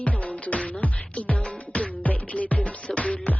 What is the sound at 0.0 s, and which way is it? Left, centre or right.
Music, left.